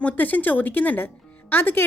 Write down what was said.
മുത്തശ്ശൻ ചോദിക്കുന്നുണ്ട്. അത്.